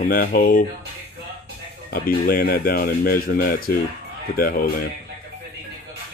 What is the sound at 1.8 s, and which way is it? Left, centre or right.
Speech, left.